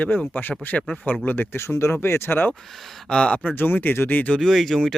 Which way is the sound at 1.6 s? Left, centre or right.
Left.